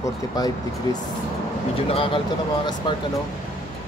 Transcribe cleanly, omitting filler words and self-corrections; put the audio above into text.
45 degrees. Medyo nakakalito na mga ka-spark, ano?